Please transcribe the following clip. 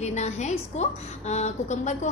लेना है इसको, कुकम्बर को।